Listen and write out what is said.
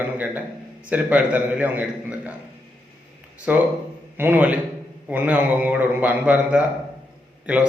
வேணும்னு கேட்டேன். சரிப்பா எடுத்தாருன்னு சொல்லி அவங்க எடுத்து வந்திருக்காங்க. ஸோ 3 வழி. ஒன்று, அவங்க உங்களோட ரொம்ப அன்பாக இருந்தால் இலவச.